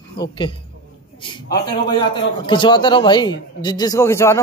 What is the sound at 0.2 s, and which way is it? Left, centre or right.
A woman's voice, centre.